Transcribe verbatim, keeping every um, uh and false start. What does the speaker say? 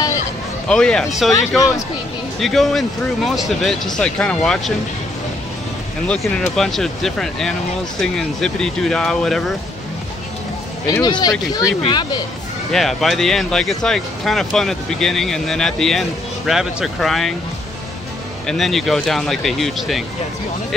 Oh yeah, so you go you go in through most of it, just like kind of watching and looking at a bunch of different animals singing zippity doo dah, whatever. And, and it was like freaking creepy. Rabbits. Yeah, by the end, like it's like kind of fun at the beginning, and then at the end, rabbits are crying, and then you go down like the huge thing. Yeah, to be honest.